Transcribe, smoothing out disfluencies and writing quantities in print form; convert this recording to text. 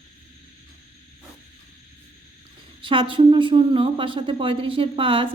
7 0 0, 5 7 35-এর 5।